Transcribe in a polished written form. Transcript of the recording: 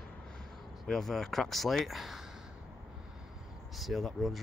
We have a cracked slate. See how that runs.